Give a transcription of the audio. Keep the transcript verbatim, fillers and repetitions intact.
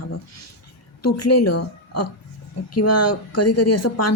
हवं. तुटलेलं किंवा कधीकधी असं पान.